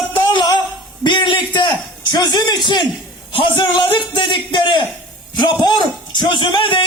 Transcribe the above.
Birlikte çözüm için hazırladık dedikleri rapor çözüme değil.